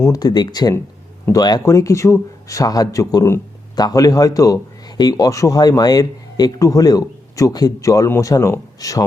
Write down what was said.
মুহূর্তে দেখছেন, দয়া করে কিছু সাহায্য করুন, তাহলে হয়তো এই অসহায় মায়ের একটু হলেও চোখের জল মোছানো।